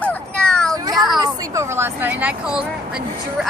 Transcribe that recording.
No, We were having a sleepover last night, and I called a